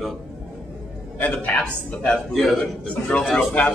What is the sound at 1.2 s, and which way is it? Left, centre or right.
Speech, left.